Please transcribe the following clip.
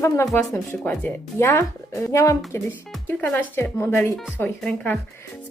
Wam na własnym przykładzie. Ja miałam kiedyś kilkanaście modeli w swoich rękach.